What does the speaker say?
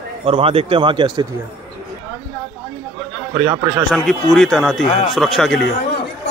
और वहाँ देखते हैं वहाँ क्या स्थिति है। और यहाँ प्रशासन की पूरी तैनाती है सुरक्षा के लिए।